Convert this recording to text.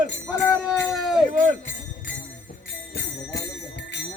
বলে রে।